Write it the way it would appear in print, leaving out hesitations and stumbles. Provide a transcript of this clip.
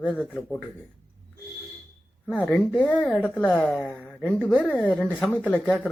வேதத்தில் போட்டிருக்கு. ஆனால் ரெண்டே இடத்துல ரெண்டு பேர் ரெண்டு சமயத்தில் கேட்குறது.